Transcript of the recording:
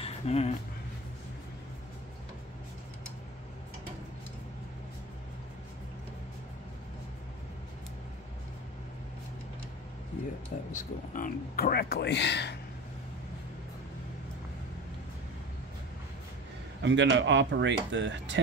All right. Yeah, that was going on correctly. I'm going to operate the